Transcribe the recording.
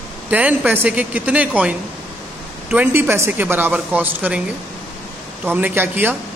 10 पैसे के कितने कॉइन 20 पैसे के बराबर कॉस्ट करेंगे। तो हमने क्या किया?